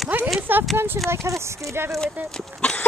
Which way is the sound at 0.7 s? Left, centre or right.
Right.